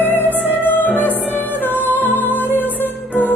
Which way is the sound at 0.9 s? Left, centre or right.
Left.